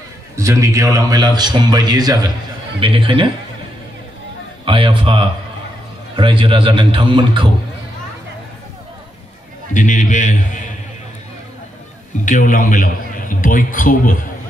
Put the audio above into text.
जोंनि गेवलां मेला सम बायदियै जागोन। बेनिखायनो आइ आफा रायजो राजा नोंथांमोनखौ दिनै बे गेवलां मेलाव बयखौबो।